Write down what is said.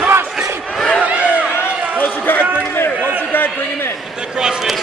Close your guard, bring him in. Close your guard, bring him in. That cross face.